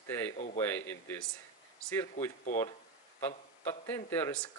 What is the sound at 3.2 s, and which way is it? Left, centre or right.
Speech, centre.